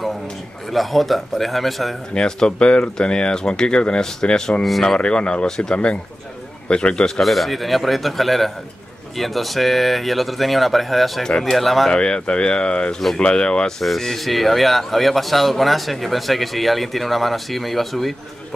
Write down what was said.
Con la J, pareja de mesa de. Tenías top pair, tenías one kicker, tenías una barrigona o algo así también. Pues proyecto de escalera. Sí, tenía proyecto de escalera. Y entonces, y el otro tenía una pareja de ases escondida en la mano. Te había slow play o ases. Sí, había pasado con ases. Yo pensé que si alguien tiene una mano así me iba a subir.